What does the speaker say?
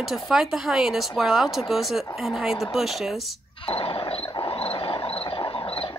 To fight the hyenas while Alto goes and hide the bushes.